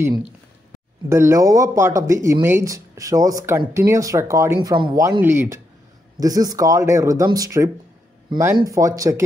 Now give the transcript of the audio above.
The lower part of the image shows continuous recording from one lead. This is called a rhythm strip, meant for checking.